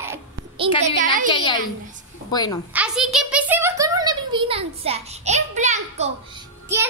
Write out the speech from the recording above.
Intentar adivinar qué hay ahí. Adivinarlas. Bueno. Así que empecemos con una adivinanza. Es blanco. Tiene